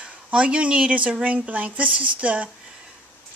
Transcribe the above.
All you need is a ring blank. This is the